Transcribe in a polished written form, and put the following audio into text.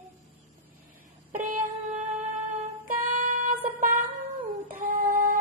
ព្រះកាសបាំងថេ